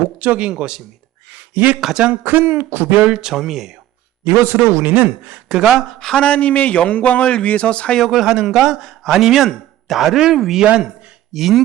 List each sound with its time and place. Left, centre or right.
0.2 s speech: right
1.3 s a sound: right
1.8 s speech: centre
2.2 s speech: right
3.1 s speech: centre
4.2 s a man's voice: right
4.8 s speech: right
5.5 s speech: centre
6.0 s speech: centre
6.2 s a man's voice: left
8.0 s speech: centre